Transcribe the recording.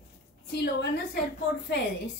Si lo van a hacer por FedEx,